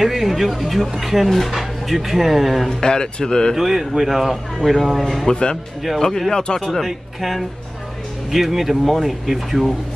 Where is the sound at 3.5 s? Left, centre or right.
Centre.